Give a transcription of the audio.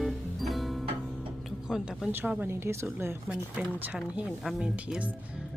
ทุกคนแต่เปิ้ลชอบอันนี้ที่สุดเลย มันเป็นชั้นหิน amethyst.